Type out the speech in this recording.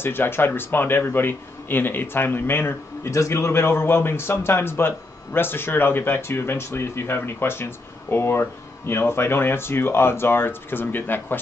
I try to respond to everybody in a timely manner. It does get a little bit overwhelming sometimes, but rest assured I'll get back to you eventually if you have any questions, or, you know, if I don't answer you, odds are it's because I'm getting that question.